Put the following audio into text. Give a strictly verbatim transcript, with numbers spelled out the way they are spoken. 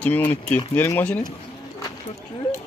Ikki ming o'n ikki. Nering mashina?